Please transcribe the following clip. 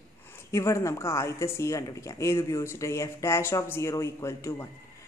ഇവിടെ നമുക്ക് ആദ്യത്തെ സി കണ്ടുപിടിക്കാം. ഏത് ഉപയോഗിച്ചിട്ട്? F dash of 0 equal to 1.